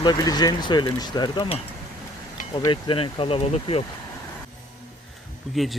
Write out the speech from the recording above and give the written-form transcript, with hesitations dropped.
Olabileceğini söylemişlerdi ama o beklenen kalabalık yok. Bu gece.